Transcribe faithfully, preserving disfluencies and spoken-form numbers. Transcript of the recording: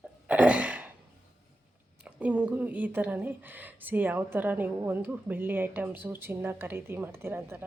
ನಿಮಗೂ ಈ ಥರನೇ ಸಿ ಯಾವ ಥರ ನೀವು ಒಂದು ಬೆಳ್ಳಿ ಐಟಮ್ಸು, ಚಿನ್ನ ಖರೀದಿ ಮಾಡ್ತೀರ ಅಂತ.